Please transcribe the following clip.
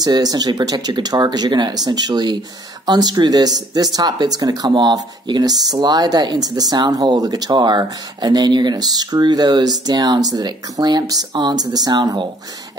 To essentially protect your guitar, because you're going to essentially unscrew this. This top bit's going to come off. You're going to slide that into the soundhole of the guitar, and then you're going to screw those down so that it clamps onto the sound hole.